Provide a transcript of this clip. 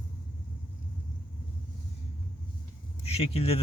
Şu şekilde de.